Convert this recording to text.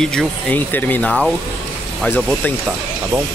Vídeo em terminal, mas eu vou tentar, tá bom?